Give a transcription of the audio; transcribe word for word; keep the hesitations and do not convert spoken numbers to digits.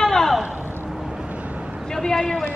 Yellow. She'll be out your way.